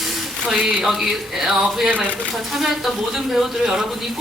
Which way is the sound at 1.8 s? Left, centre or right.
Right.